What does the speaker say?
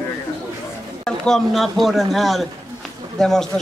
Välkomna på den här demonstrationen.